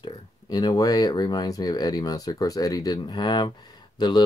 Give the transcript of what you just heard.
In a way, it reminds me of Eddie Munster. Of course, Eddie didn't have the